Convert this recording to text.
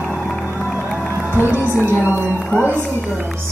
Ladies and gentlemen, boys and girls.